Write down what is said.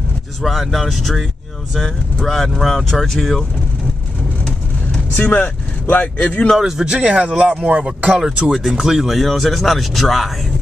Just riding down the street, you know what I'm saying? Riding around Church Hill. See, man, like, if you notice, Virginia has a lot more of a color to it than Cleveland, you know what I'm saying? It's not as dry.